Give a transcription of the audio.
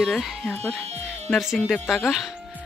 है यहाँ पर नरसिंह देवता का।